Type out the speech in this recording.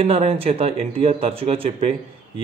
సత్యనారాయణ చేత ఎన్టీఆర్ తరచుగా చెప్పే.